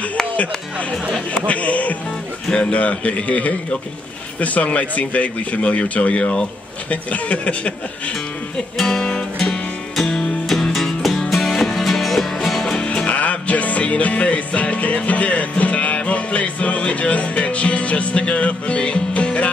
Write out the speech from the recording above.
And hey, hey, hey, okay. This song might seem vaguely familiar to you all. I've just seen a face, I can't forget the time or place where we just met. She's just the girl for me. And